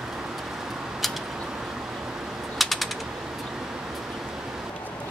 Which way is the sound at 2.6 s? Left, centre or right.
Centre.